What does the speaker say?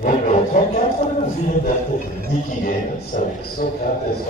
Le numéro 34, le 34, Nicky Games avec Socrates.